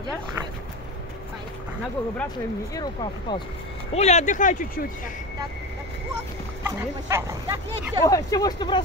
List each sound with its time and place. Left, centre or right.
2.7 s speech: centre; by 4.8 s left
6.6 s speech: centre
8.1 s speech: centre